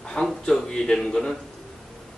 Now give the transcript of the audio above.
한국적이라는 거는.